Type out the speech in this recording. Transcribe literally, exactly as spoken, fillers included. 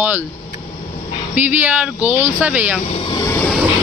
Mall P V R Gold sabe yang.